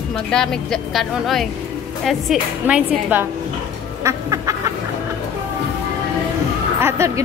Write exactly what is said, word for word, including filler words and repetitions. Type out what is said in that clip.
Magdamig kanon oy. Eh, si, mindset ba? Atod.